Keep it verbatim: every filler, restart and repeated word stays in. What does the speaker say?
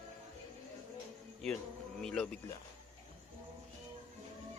Yun, umilaw bigla.